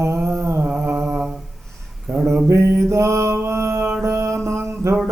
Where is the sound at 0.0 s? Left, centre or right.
Right.